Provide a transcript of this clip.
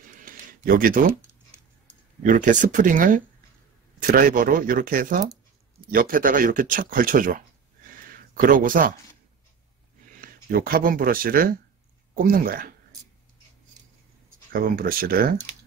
여기도 이렇게 스프링을 드라이버로 이렇게 해서 옆에다가 이렇게 착 걸쳐줘. 그러고서 요 카본 브러쉬를 꼽는 거야. 카본 브러쉬를.